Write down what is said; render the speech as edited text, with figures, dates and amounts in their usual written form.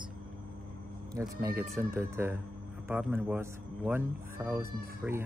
Let's make it simple. The apartment was 1,300.